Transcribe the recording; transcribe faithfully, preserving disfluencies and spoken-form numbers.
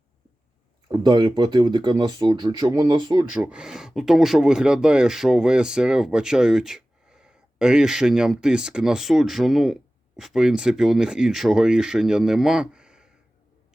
Удари противника на Суджу. Чому на Суджу? Ну, тому що виглядає, що В С Р Ф вбачають рішенням тиск на Суджу. Ну, в принципі, у них іншого рішення нема.